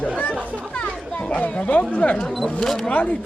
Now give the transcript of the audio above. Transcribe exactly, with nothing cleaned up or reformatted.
Bardzo dobrze. Dobrze.